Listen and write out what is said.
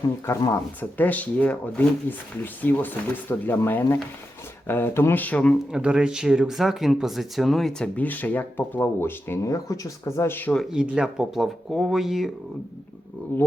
Карман. Це теж є один із плюсів особисто для мене. Тому що, до речі, рюкзак, він позиціонується більше як поплавочний. Ну, я хочу сказати, що і для поплавкової.